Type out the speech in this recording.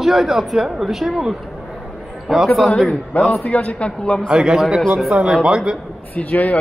CGI'de at ya. Öyle şey mi olur? Ya at Hakikaten öyle mi? Ben atı gerçekten kullanmış Hayır, gerçekten kullandığı sahneler vardı. CGI.